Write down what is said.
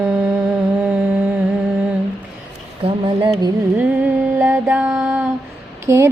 ಕಮಲವಿಲ್ಲದ.